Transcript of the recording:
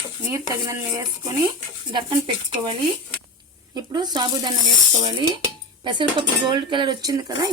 నీరు తగినన్ని వేసుకొని గట్టను పెట్టుకోవాలి. ఇప్పుడు సాబుదానా వేసుకోవాలి. పెసరపప్పు గోల్డ్ కలర్ వచ్చింది కదా.